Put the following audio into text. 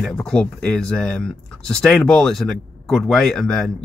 The club is sustainable, it's in a good way, and then